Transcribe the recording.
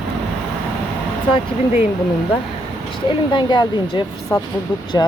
Takibindeyim bunun da. İşte elimden geldiğince, fırsat buldukça.